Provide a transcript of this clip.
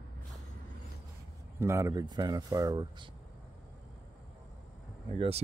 Not a big fan of fireworks. I guess.